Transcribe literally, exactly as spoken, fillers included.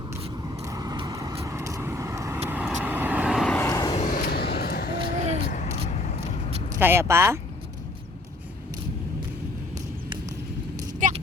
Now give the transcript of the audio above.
Kaya pa?